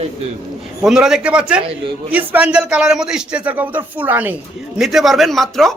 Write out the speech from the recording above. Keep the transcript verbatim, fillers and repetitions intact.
বন্ধুরা দেখতে পাচ্ছেন স্প্যাঞ্জেল কালারের মধ্যে স্ট্রেচার কবুতর, ফুল রানিং, নিতে পারবেন মাত্র।